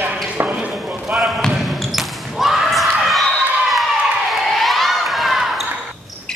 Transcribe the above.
Αργείς πολύ το πρώτο, πάρα πολύ αργείς.